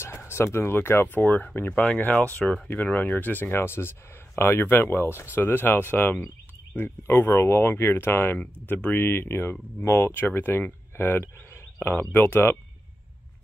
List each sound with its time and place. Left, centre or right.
0.0 s speech: left